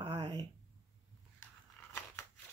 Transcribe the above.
Bye.